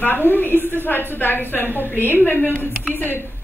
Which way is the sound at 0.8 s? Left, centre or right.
Left.